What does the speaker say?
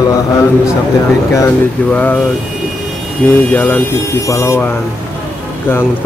Lahan sertifikat dijual ini Jalan Titi Pahlawan, Gang.